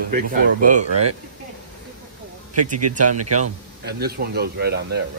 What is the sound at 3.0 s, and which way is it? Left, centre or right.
Speech, right.